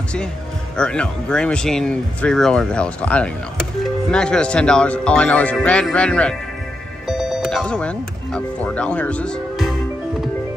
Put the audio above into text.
Or no, Gray Machine 3 Reel, whatever the hell it's called. I don't even know. The max bet is $10. All I know is red, red, and red. That was a win of $4 Harrises.